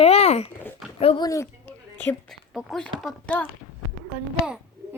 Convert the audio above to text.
여러분이 먹고 싶었던 건데.